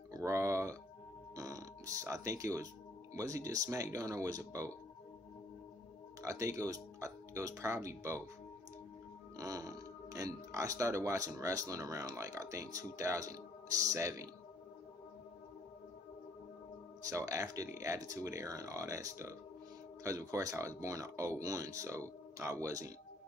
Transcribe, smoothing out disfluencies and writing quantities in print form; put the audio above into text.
Raw. I think it was it just SmackDown or was it both? I think it was probably both. And I started watching wrestling around, like, I think 2007. So after the Attitude Era and all that stuff. Because, of course, I was born in 01, so I wasn't.